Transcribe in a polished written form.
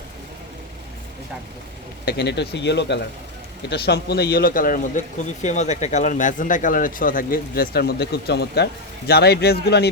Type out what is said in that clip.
দেখেন, এটা হচ্ছে ইয়েলো কালার, এটা সম্পূর্ণ ইয়েলো কালারের মধ্যে খুবই ফেমাস একটা কালার, ম্যাজেন্ডা কালারের ছোঁয়া থাকবে ড্রেসটার মধ্যে, খুব চমৎকার। যারা এই ড্রেসগুলো।